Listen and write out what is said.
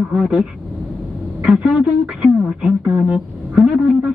報です。葛西ジャンクションを先頭に船堀橋。